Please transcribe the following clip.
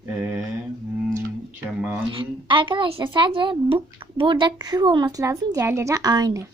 E, M, keman. Arkadaşlar sadece bu burada K olması lazım. Diğerleri aynı.